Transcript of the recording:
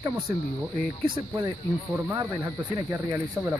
Estamos en vivo. ¿Qué se puede informar de las actuaciones que ha realizado la